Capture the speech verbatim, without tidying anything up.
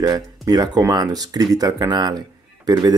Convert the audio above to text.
Mi raccomando, iscriviti al canale per vedere.